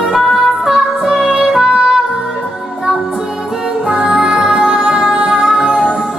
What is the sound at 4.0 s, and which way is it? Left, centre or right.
Music, centre.